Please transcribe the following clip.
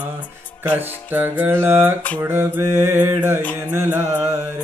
ಕಷ್ಟಗಳ ಕೊಡಬೇಡ ಎನ್ನಲಾರೆ.